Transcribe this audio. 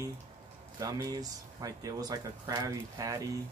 gummies. Like it was like a Krabby Patty.